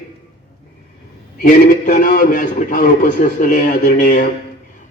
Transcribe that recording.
या निमित्तानं व्यासपीठावर उपस्थित असलेले आदरणीय.